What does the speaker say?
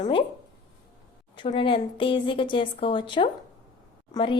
చూడండి ఎంత ఈజీగా చేసుకోవచ్చు. మరి.